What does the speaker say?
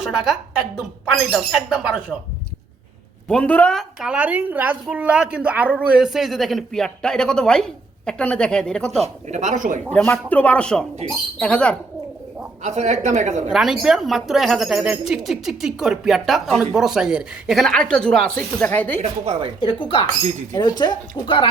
টাকা, একদম পানির দাম, একদম 1200। বন্ধুরা, কালারিং রাসগোল্লা কিন্তু আরো রয়েছে। এই যে দেখেন পিয়ারটা, এটা কত ভাই? একটা না দেখাই দিই, এটা কত? এটা 1200 ভাই। এটা মাত্র 1200। জি। 1000। আচ্ছা, একদম 1000 ভাই। রানিং পেয়ার মাত্র 1000 টাকা। দেখেন চিক চিক চিক চিক করে পেয়ারটা, অনেক বড় সাইজের। এখানে আরেকটা জোড়া আছে, একটু দেখাই দিই। এটা কোকা ভাই। এটা কুকা। জি। এটা হচ্ছে কুকা।